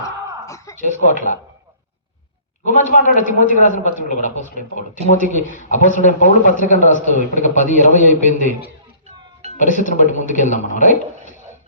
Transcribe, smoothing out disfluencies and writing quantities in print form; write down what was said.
చేసుకోవట్లా. ఇంకో మంచి మాట్లాడు తిమోతికి రాసిన పత్రికలో కూడా అపోస్తలుడైన పౌలు, తిమోతికి అపోస్తలుడైన పౌలు పత్రికను రాస్తూ, ఇప్పటికే 10:20 అయిపోయింది, పరిస్థితిని బట్టి ముందుకెళ్దాం మనం, రైట్?